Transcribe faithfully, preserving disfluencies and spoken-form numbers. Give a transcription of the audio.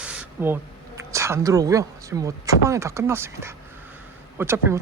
뭐 잘 안 들어오고요. 지금 뭐 초반에 다 끝났습니다. 어차피 뭐.